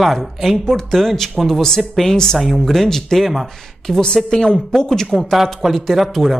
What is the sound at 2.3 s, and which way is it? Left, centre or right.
Speech, centre.